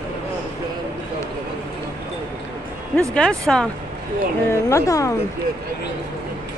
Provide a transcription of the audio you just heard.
الناس جالسة. مدام.